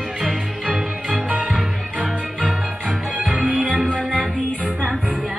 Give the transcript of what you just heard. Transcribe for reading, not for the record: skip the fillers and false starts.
Mirando a la distancia.